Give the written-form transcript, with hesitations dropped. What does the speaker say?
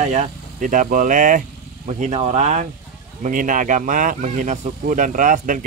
Ya, tidak boleh menghina orang, menghina agama, menghina suku dan ras, dan.